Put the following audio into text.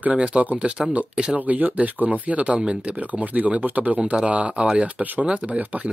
Que no había estado contestando es algo que yo desconocía totalmente, pero como os digo, me he puesto a preguntar a varias personas de varias páginas.